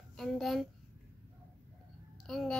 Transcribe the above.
And then.